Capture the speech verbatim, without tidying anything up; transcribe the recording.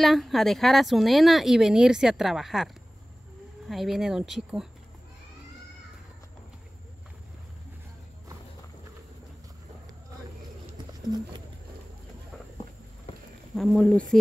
A dejar a su nena y venirse a trabajar. Ahí viene don Chico. Vamos, Lucía.